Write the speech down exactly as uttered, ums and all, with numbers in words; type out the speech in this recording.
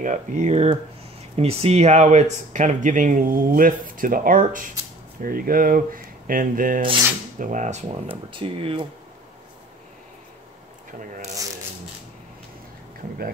Up here, and you see how it's kind of giving lift to the arch. There you go. And then the last one, number two, coming around and coming back.